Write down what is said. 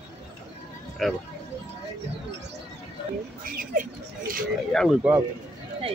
Ewa. Yangu iko hapo.